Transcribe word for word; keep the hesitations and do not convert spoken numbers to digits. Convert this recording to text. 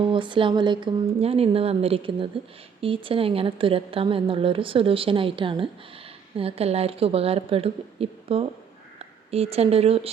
അസ്സലാമു അലൈക്കും. ഞാൻ ഇന്ന് വന്നിരിക്കുന്നത് ഈച്ചനെ എങ്ങനെ തുരത്താം എന്നുള്ളൊരു സൊല്യൂഷനായിട്ടാണ്. നിങ്ങൾക്കെല്ലാവർക്കും ഉപകാരപ്പെടും. ഇപ്പോൾ ഈച്ചന്റെ ഒരു.